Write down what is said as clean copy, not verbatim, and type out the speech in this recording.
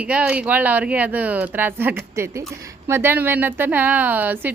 ಈಗ ಈಗ ಒಳ್ಳೆ ಅವ್ರಿಗೆ ಅದು ತ್ರಾಸ ಆಗತೈತಿ. ಮಧ್ಯಾಹ್ನ ಮೇನತ್ತನ. ಸಿಟ್ಟು.